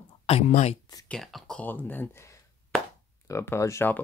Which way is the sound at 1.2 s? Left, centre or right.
Centre.